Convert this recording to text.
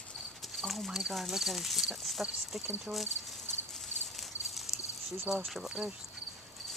Oh my God, look at her. She's got stuff sticking to her. She's lost her. There's.